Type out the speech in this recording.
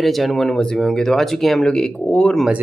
जानू वानू मज़े में होंगे। तो आ चुके हैं हम लोग एक और मज़े।